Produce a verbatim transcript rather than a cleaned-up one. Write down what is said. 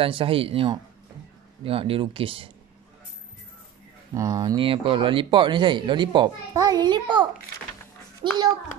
Syahid tengok. Tengok dia lukis. Ha, ni apa, lollipop ni Syahid? Lollipop. Ah, lollipop. Ni lop.